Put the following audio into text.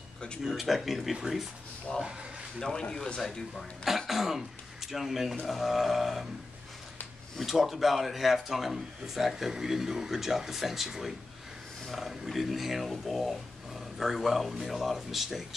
Coach You expect me to be brief? Well, knowing you as I do, Brian. Gentlemen, we talked about at halftime the fact that we didn't do a good job defensively. We didn't handle the ball very well. We made a lot of mistakes.